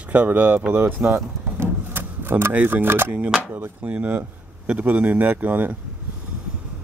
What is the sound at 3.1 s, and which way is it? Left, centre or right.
Speech, centre.